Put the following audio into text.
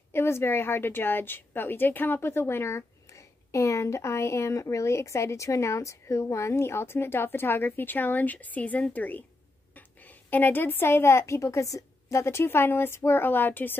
It was very hard to judge, but we did come up with a winner, and I am really excited to announce who won the Ultimate Doll Photography Challenge Season 3. And I did say that the two finalists were allowed to